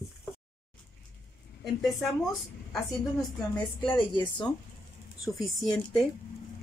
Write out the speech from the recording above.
Empezamos haciendo nuestra mezcla de yeso suficiente.